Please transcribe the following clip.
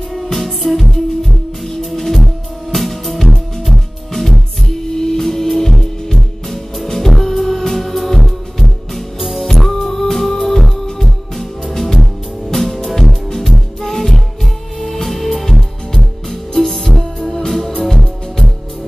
Ça pique. Suis-moi dans la lumière du soir.